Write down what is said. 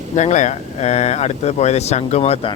ഞങ്ങളെ അടുത്തത് പോയത് ശംഖുമുഖത്താണ്.